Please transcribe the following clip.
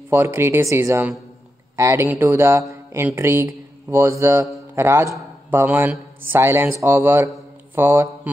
For criticism. Adding to the intrigue was the Raj Bhavan silence over 4